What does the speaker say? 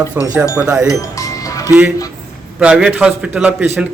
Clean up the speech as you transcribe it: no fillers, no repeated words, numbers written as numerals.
संशयास्पद आहे की प्रायव्हेट हॉस्पिटलला पेशंट.